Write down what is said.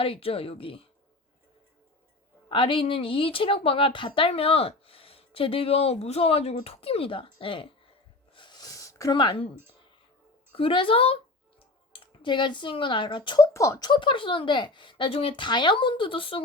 아래 있죠, 여기. 아래 있는 이 체력바가 다 딸면 쟤들도 무서워가지고 토끼입니다. 예. 그러면 안, 그래서 제가 쓴 건 아까 chopper를 썼는데 나중에 다이아몬드도 쓰고.